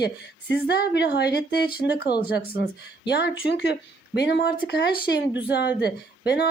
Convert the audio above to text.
Sizler bile hayretler içinde kalacaksınız. Yani çünkü benim artık her şeyim düzeldi. Ben